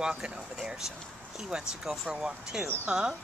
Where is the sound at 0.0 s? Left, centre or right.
Centre.